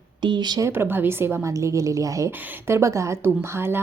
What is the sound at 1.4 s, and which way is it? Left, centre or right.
A woman's voice, right.